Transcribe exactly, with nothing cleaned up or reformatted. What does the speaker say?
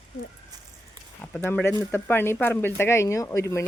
അപ്പം നമ്മുടെ ഇന്നത്തെ പണി പറമ്പിലത്തെ കഴിഞ്ഞു. ഒരു മണി.